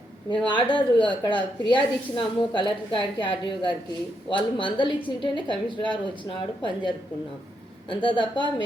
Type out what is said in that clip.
మేము ఆర్డర్ అక్కడ ఫిర్యాదు ఇచ్చినాము కలెక్టర్ గారికి, ఆర్డీఓ గారికి. వాళ్ళు మందలు ఇచ్చింటేనే కమిషనర్ గారు వచ్చినాడు, పని జరుపుకున్నాం. అంతే తప్ప.